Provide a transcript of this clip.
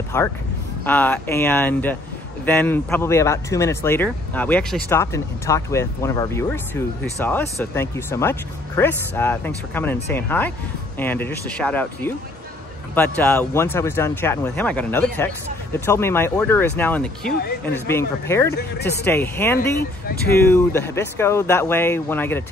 Park. And then probably about 2 minutes later, we actually stopped and talked with one of our viewers who saw us. So thank you so much, Chris. Thanks for coming and saying hi. And just a shout out to you. But once I was done chatting with him, I got another text that told me my order is now in the queue and is being prepared to stay handy to the Hibisco. That way, when I get a